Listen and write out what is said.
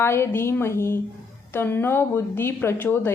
धीमहि तन्नो बुद्धी प्रचोदयात्.